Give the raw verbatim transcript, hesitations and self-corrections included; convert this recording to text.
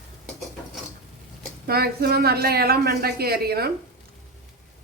Maximum നല്ല ഇളം വെണ്ടയ്ക്ക ആയിരിക്കണം.